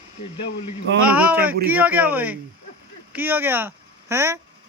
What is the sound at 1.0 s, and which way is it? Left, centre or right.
Speech, centre.